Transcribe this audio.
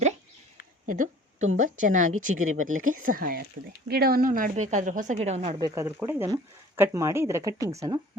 ಇದು ತುಂಬ ಚೆನ್ನಾಗಿ ಚಿಗುರಿ ಬರಲಿಕ್ಕೆ ಸಹಾಯ ಆಗ್ತದೆ. ಗಿಡವನ್ನು ನೆಡಬೇಕಾದ್ರೆ, ಹೊಸ ಗಿಡವನ್ನು ನೆಡಬೇಕಾದ್ರೂ ಕೂಡ ಇದನ್ನು ಕಟ್ ಮಾಡಿ ಇದರ ಕಟ್ಟಿಂಗ್ಸನ್ನು.